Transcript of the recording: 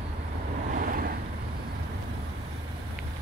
(no speech)